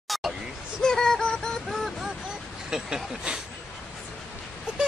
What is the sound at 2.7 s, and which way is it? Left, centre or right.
Speech, centre.